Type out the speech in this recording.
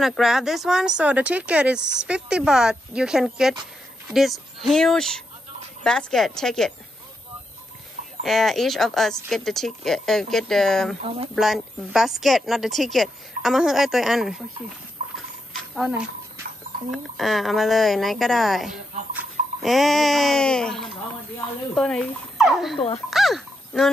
Grab this one. So the ticket is 50 baht. You can get this huge basket. Take it. Each of us get the ticket, get the เอาไหม blind basket, not the ticket. เอามาให้ไอ้ตัวอัน โอเค เอาไหน อันนี้ เอามาเลยไหนก็ได้ เอ๊ ตัวไหนเอาตัว No.